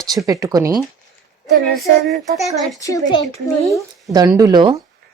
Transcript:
ఖర్చు పెట్టుకుని తన సొంత ఖర్చు పెట్టుకుని దండులో.